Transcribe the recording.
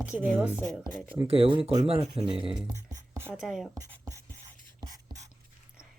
외웠어요, 그래도. 그러니까 외우니까 얼마나 편해. 맞아요.